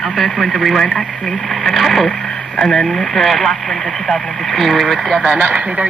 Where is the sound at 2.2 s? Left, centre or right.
Centre.